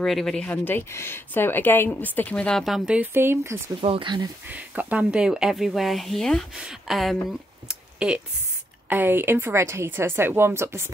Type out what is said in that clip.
Really, really handy. So again, we're sticking with our bamboo theme because we've all kind of got bamboo everywhere here. It's a infrared heater, so it warms up the space.